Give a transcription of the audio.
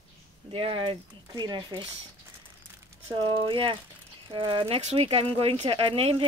They are cleaner fish. So yeah, next week I'm going to name